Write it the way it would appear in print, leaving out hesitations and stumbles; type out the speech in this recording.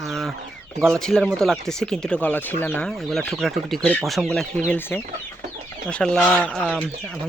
গলা ছিলার মতো লাগতেছে, কিন্তু এটা গলা ছিলা না, এগুলা টুকরা টুকরি করে পশমগুলা খেয়ে ফেলছে। মাশাআল্লাহ।